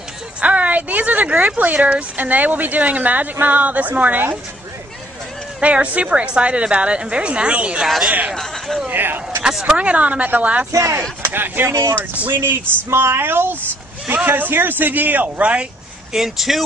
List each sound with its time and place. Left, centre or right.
0.4 s a woman's voice: right
5.6 s a woman's voice: right
8.4 s a sound: centre
8.9 s speech: right
9.5 s speech: centre
9.8 s a woman's voice: right
10.7 s speech: right
11.3 s speech: right
12.4 s a woman's voice: right
16.1 s speech: centre